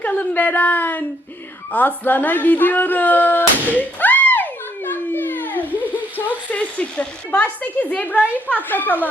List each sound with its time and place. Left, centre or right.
0.0 s speech: left
3.8 s a sound: left
8.4 s speech: left